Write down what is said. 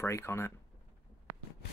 Brake on it.